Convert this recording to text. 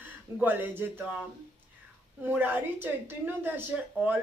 গলে যেত। মুরারি চৈতন্য দাসের।